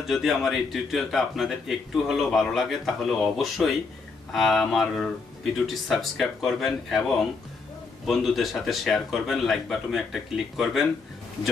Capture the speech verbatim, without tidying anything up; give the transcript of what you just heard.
যদি আমার এই টিউটোরিয়ালটা আপনাদের একটু হলেও ভালো লাগে তাহলে অবশ্যই আমার ভিডিওটি সাবস্ক্রাইব করবেন এবং বন্ধুদের সাথে শেয়ার করবেন, লাইক বাটনে একটা ক্লিক করবেন।